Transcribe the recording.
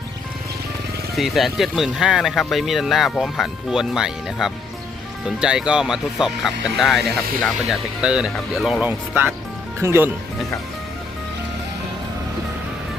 475,000นะครับใบมีดด้านหน้าพร้อมผันพวนใหม่นะครับ สนใจก็มาทดสอบขับกันได้นะครับ ที่ร้านปัญญาแทรกเตอร์นะครับ เดี๋ยวลองสตาร์ทเครื่องยนต์นะครับ